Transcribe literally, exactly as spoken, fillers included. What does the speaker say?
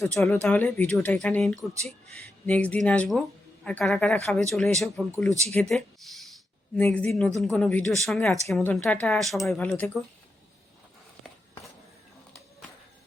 তো চলো তাহলে ভিডিওটা এখানে এন্ড করছি। নেক্সট দিন আসবো। আর কারা কারা খাবে চলে এসো ফুলকো লুচি খেতে। নেক্সট দিন নতুন কোনো ভিডিওর সঙ্গে। আজকের মতন টাটা, সবাই ভালো থেকো।